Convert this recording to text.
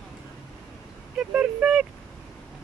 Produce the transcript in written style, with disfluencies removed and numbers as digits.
E perfect!